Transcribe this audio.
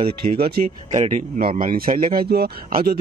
ଯଦି ଠିକ୍ ଅଛି, ତାହେଲେ ଏଠି ନର୍ମାଲ ଇନସାଇଡ୍ ଲେଖା ହେଇଥିବ। ଆଉ ଯଦି